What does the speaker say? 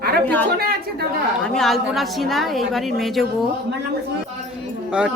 আমি আলপনা সিনহা, এই বাড়ির মেজ বউ।